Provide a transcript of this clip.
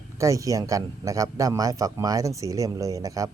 ใกล้เคียงกันนะครับ ด้ามไม้ฝักไม้ทั้ง4เล่มเลยนะครับ